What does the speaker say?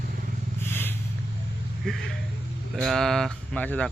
मातशें.